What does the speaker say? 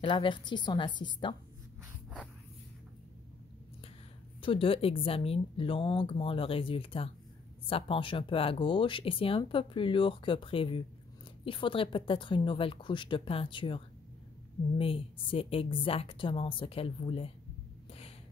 Elle avertit son assistant. Tous deux examinent longuement le résultat. Ça penche un peu à gauche et c'est un peu plus lourd que prévu. Il faudrait peut-être une nouvelle couche de peinture. Mais c'est exactement ce qu'elle voulait.